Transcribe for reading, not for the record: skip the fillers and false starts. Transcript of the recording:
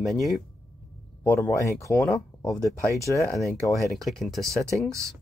Menu, bottom right hand corner of the page there, and then go ahead and click into settings.